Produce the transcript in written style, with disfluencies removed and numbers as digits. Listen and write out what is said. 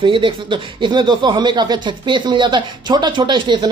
ये देख सकते हो इसमें दोस्तों हमें काफी अच्छा स्पेस मिल जाता है, छोटा छोटा स्टेशन।